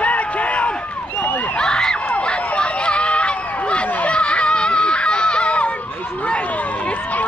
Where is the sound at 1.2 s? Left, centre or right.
Left.